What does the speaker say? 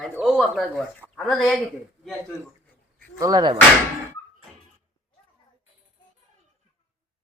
ও আপনার ঘর। আমরা যাই দিতে। জি, আচ্ছা, অইবো। চলে রে বা।